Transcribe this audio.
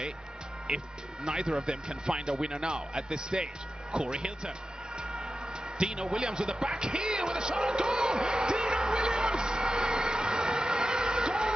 If neither of them can find a winner now at this stage. Corey Hilton. Dino Williams with a back heel with a shot on goal! Dino Williams! Goal!